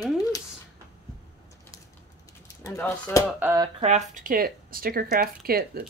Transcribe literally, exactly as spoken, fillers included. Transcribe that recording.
And also a craft kit, sticker craft kit that